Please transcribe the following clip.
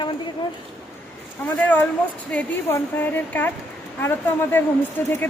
আমাদের almost ready বনফায়ারের কাঠ। আরও তো আমাদের হোমস্টে থেকে।